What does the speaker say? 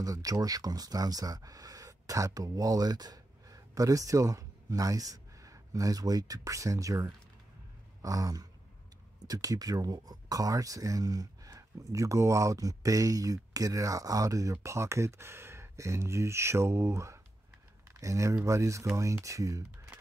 The George Constanza type of wallet, but it's still nice way to present your to keep your cards, and you go out and pay, you get it out of your pocket and you show, and everybody's going to